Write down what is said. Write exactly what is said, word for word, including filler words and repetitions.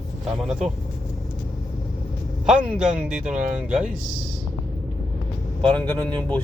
Tama na to. Hanggang dito na lang, guys. Parang ganun yung boses.